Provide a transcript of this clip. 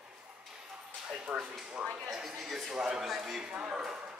Hyper is work. I think he gets a lot of his lead from her.